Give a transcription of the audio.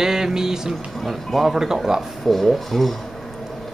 Give me some... What have I already got with that? 4. Ooh.